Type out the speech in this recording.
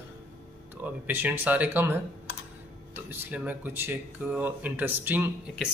तो अभी पेशेंट सारे कम हैं, तो इसलिए मैं कुछ एक इंटरेस्टिंग एक।